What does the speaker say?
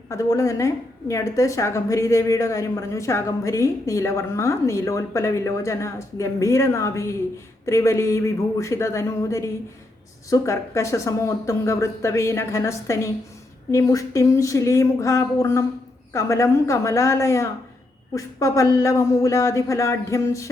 അതുപോലെ തന്നെ ഇനി അടുത്ത് ശാകംഭരി ദേവിയുടെ കാര്യം പറഞ്ഞു. ശാകംഭരി നീലവർണ്ണ നീലോൽപല വിലോചന ഗംഭീരനാഭി ത്രിവലി വിഭൂഷിത തനൂധരി സുകർക്കശ സമോത്തുംഗവൃത്തവീന ഘനസ്ഥനി നിമുഷ്ടിം ശിലീമുഖാപൂർണം കമലം കമലാലയ പുഷ്പപല്ലവമൂലാദിഫലാഢ്യം.